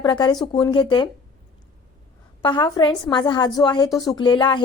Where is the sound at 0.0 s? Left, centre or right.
Centre.